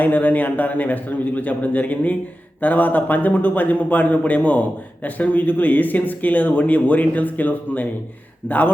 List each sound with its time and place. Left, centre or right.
0.0 s speech: left